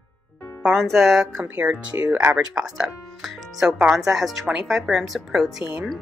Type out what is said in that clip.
Banza compared to average pasta. So Banza has 25 grams of protein.